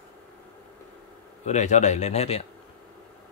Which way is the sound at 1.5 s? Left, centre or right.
Left.